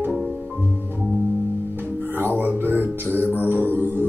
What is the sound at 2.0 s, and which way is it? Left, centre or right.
Music, right.